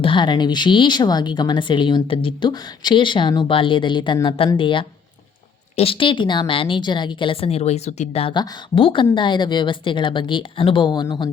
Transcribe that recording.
ಉದಾಹರಣೆ ವಿಶೇಷವಾಗಿ ಗಮನ ಸೆಳೆಯುವಂಥದ್ದಿತ್ತು. ಶೇರ್ಷಾನು ಬಾಲ್ಯದಲ್ಲಿ ತನ್ನ ತಂದೆಯ ಎಸ್ಟೇಟಿನ ಮ್ಯಾನೇಜರ್ ಆಗಿ ಕೆಲಸ ನಿರ್ವಹಿಸುತ್ತಿದ್ದಾಗ ಭೂ ಕಂದಾಯದ ವ್ಯವಸ್ಥೆಗಳ ಬಗ್ಗೆ ಅನುಭವವನ್ನು.